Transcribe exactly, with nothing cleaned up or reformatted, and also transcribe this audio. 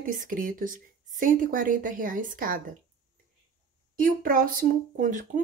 Inscritos, cento e quarenta reais cada. E o próximo, quando